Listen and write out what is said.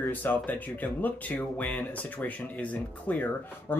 Yourself that you can look to when a situation isn't clear, or